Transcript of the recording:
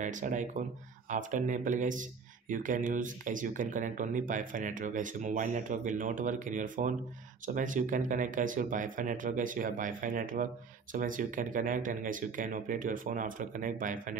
Right side icon. After enable guys, you can use guys, you can connect only Wi-Fi network guys. Your mobile network will not work in your phone. So once you can connect guys your Wi-Fi network guys, you have Wi-Fi network. So once you can connect and guys, you can operate your phone after connect Wi-Fi.